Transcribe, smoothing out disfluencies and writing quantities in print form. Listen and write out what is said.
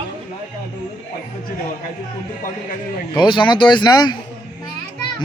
कौस मामा, तू आहेस ना?